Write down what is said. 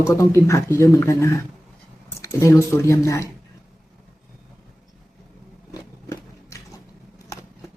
ก็ต้องกินผักเยอะๆเหมือนกันนะคะ จะได้ลดโซเดียมได้